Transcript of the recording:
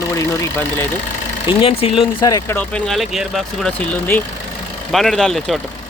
కూడా ఇనూరు, ఇబ్బంది లేదు. ఇంజన్ సిల్ ఉంది సార్, ఎక్కడ ఓపెన్ కాలే. గేర్ బాక్స్ కూడా సిల్ ఉంది. బానెట్ దాలే చోటు.